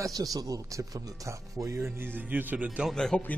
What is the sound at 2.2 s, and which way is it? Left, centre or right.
Speech, right.